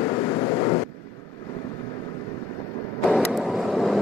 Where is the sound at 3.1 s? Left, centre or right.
Centre.